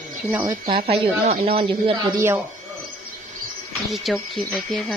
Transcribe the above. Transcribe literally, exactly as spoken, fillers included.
พี่น้องเอ้ยป้าพายุน้อยนอนอยู่เฮือนผู้เดียว จะจบคลิปไว้เพียงเท่า